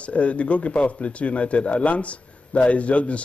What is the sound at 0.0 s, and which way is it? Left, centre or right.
Speech, left.